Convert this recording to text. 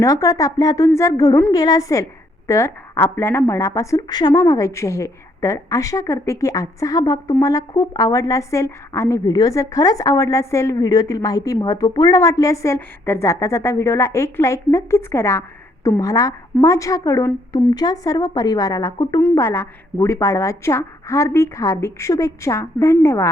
न कळत आपल्या हातून जर घडून गेला असेल तर आपल्याला मनापासून क्षमा मागायची आहे. तर आशा करते की आजचा हा भाग तुम्हाला खूप आवडला असेल आणि व्हिडिओ जर खरंच आवडला असेल, व्हिडिओतील माहिती महत्त्वपूर्ण वाटली असेल तर जाता जाता व्हिडिओला एक लाईक नक्कीच करा. तुम्हाला माझ्याकडून तुमच्या सर्व परिवाराला, कुटुंबाला गुढीपाडवाच्या हार्दिक हार्दिक शुभेच्छा. धन्यवाद.